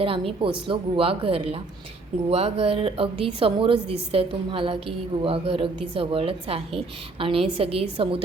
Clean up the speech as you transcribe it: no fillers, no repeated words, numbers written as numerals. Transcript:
तर आम्ही पोचलो गुहागरला. गुहागर अगदी समोरच दिसतंय तुम्हाला की गुहागर अगदी जवळच आहे आणि सगळी समुद्र.